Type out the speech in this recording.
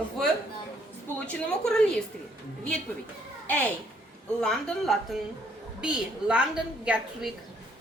В Сполученому Королівстві? Відповідь: A. London Luton. B. London Gatwick.